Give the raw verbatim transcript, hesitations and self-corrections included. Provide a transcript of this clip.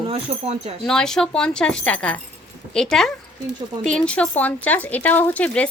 নয়শো পঞ্চাশ। নয়শো পঞ্চাশ টাকা। এটা তিনশো পঞ্চাশ। তিনশো পঞ্চাশ। এটাও হচ্ছে ব্রেস্ট।